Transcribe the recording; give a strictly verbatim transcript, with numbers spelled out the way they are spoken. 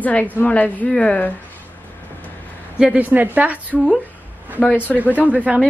Directement la vue, euh, il y a des fenêtres partout. Bon, sur les côtés on peut fermer.